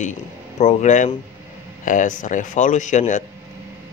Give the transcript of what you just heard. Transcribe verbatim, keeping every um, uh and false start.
Program has revolutionized.